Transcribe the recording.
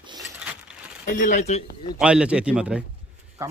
अहिलेलाई चाहिँ अहिले चाहिँ यति मात्रै।